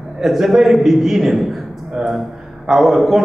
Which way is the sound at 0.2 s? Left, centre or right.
Centre.